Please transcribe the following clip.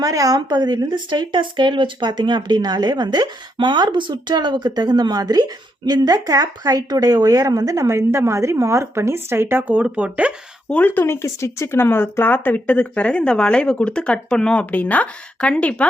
மாதிரி ஆம் பகுதியிலேருந்து ஸ்ட்ரைட்டாக ஸ்கேல் வச்சு பார்த்தீங்க அப்படின்னாலே வந்து மார்பு சுற்றளவுக்கு தகுந்த மாதிரி இந்த கேப் ஹைட்டுடைய உயரம் வந்து நம்ம இந்த மாதிரி மார்க் பண்ணி ஸ்ட்ரைட்டாக கோடு போட்டு உள் துணிக்கு ஸ்டிச்சுக்கு நம்ம கிளாத்தை விட்டதுக்கு பிறகு இந்த வளைவை கொடுத்து கட் பண்ணோம் அப்படின்னா கண்டிப்பாக.